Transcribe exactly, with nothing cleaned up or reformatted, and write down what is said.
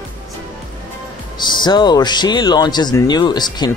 So she launches new skin.